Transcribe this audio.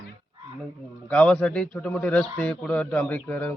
मग गावासाठी छोटे मोठे रस्ते, कुठं डांबरीकरण.